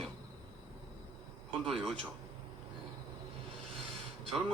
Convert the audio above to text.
혼돈이 오죠. 예. 저는.